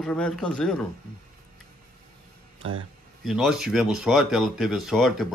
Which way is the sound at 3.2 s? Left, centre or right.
Centre.